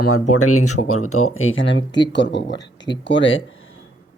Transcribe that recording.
আমার বটের link show করবে। তো এইখানে আমি ক্লিক করবো একবার, ক্লিক করে।